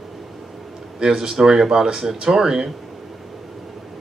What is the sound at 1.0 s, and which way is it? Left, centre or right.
Speech, right.